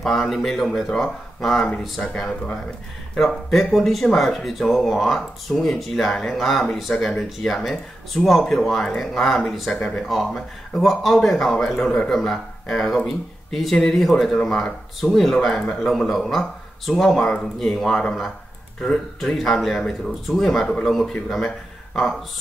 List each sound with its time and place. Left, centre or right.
0.0 s speech: centre
9.8 s speech: centre
10.0 s speech: centre
11.5 s a man's voice: centre